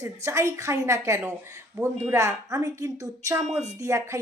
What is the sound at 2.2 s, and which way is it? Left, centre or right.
Speech, right.